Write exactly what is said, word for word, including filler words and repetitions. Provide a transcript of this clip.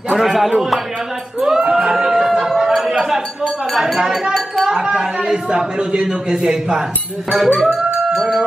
Bueno, salud. Arriba las copas. Arriba las copas. Acá, acá le está pero yendo que si hay pan. Bueno.